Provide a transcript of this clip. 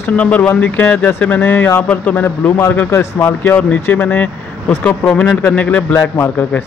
Number 1 लिखे हैं, जैसे मैंने यहाँ पर तो मैंने ब्लू मार्कर का इस्तेमाल किया और नीचे मैंने उसको प्रोमिनेंट करने के लिए ब्लैक मार्कर का।